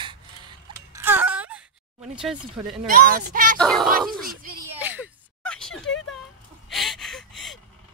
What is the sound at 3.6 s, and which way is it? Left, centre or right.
Speech, centre.